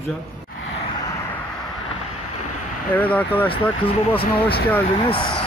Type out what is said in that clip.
Güzel. Evet arkadaşlar, Kız Babası'na hoş geldiniz.